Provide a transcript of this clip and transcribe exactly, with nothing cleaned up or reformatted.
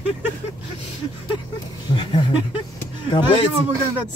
Ca băieții. Bogdan, dar.